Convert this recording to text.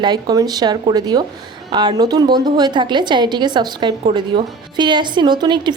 Like, comment, share করে দিও। আর নতুন বন্ধু হয়ে থাকলে চ্যানেলটিকে সাবস্ক্রাইব করে দিও। ফিরে আসছি নতুন একটি।